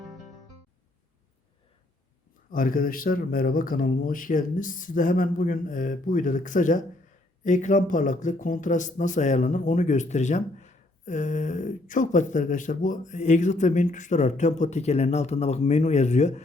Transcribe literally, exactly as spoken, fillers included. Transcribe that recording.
Arkadaşlar merhaba, kanalıma hoş geldiniz. Size hemen bugün e, bu videoda kısaca ekran parlaklığı, kontrast nasıl ayarlanır onu göstereceğim. E, çok basit arkadaşlar. Bu exit ve menü tuşları var. Tempo tekerlerinin altında bakın menü yazıyor.